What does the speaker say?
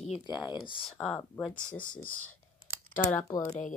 You guys, once this is done uploading.